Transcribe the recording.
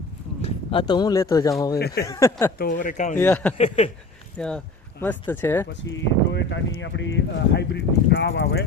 આ તો હું લેતો જાઉં હવે. તો વરે કામ. યા, મસ્ત છે. પછી ટોયોટાની આપણી હાઇબ્રિડની રાવ આવે.